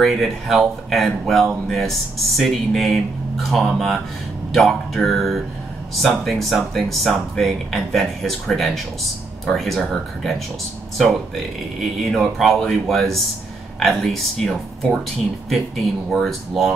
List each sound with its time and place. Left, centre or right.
0.0 s speech: centre